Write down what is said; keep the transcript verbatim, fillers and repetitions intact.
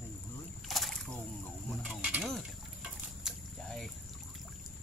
Lưới khôn đủ mình khôn nhớ. Chạy.